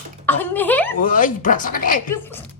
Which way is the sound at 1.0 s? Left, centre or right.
Centre.